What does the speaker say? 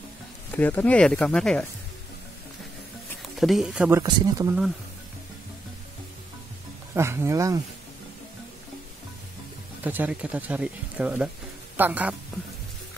Kelihatan nggak ya di kamera ya? Tadi kabur ke sini teman-teman. Ah, ngilang. Kita cari, kita cari. Kalau ada, tangkap.